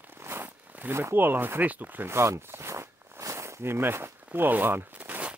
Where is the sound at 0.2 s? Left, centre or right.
Right.